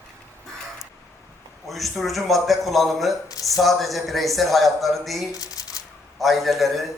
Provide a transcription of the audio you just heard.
Uyuşturucu madde kullanımı sadece bireysel hayatları değil, aileleri,